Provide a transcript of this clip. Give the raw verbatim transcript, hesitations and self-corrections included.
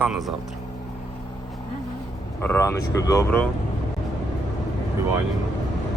На завтра. Раночку доброго. Іванівна.